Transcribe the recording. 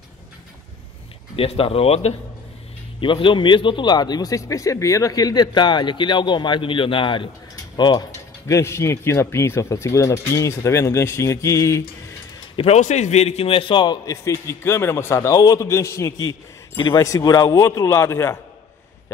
Desta roda. E vai fazer o mesmo do outro lado. E vocês perceberam aquele detalhe, aquele algo a mais do milionário. Ó, ganchinho aqui na pinça, tá segurando a pinça, tá vendo? Um ganchinho aqui. E pra vocês verem que não é só efeito de câmera, moçada, ó o outro ganchinho aqui, que ele vai segurar o outro lado já.